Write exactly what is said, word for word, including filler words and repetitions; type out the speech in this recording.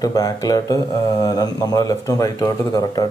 ബാക്കിലായിട്ട് നമ്മുടെ ലെഫ്റ്റും റൈറ്റുമായിട്ട് ഇത് കറക്റ്റായിട്ട്.